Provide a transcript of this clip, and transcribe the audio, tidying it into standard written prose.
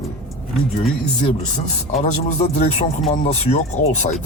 Videoyu izleyebilirsiniz. Aracımızda direksiyon kumandası yok olsaydı.